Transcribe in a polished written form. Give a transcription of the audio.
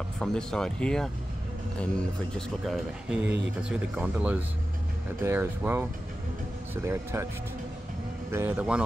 From this side here, and if we just look over here, you can see the gondolas are there as well. So they're attached there. The one